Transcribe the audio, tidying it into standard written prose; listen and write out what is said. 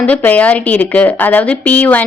வந்து ப்ரையாரிட்டி இருக்கு. அதாவது P1,